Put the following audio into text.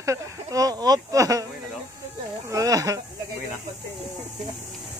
Oh, op. Uwi na daw. Uwi na.